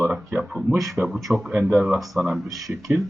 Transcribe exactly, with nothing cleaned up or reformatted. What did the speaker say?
Olarak yapılmış ve bu çok ender rastlanan bir şekil.